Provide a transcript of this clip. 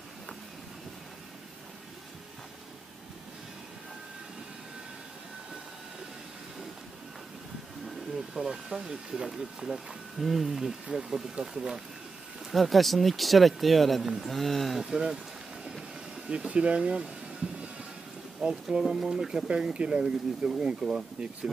Tarafta ikkilik, ikkilik, ikkilik bıdıkası var. Har qaysini ikki chelakda yoradi. Ha. Masalan, ikki chelakni ham 6 kilodan bo'lganda kapagin keladi deydi, 10 kilo ikki.